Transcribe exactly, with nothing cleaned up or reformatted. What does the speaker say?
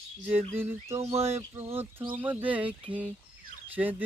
যেদিন তোমায় প্রথম দেখি সেদিন।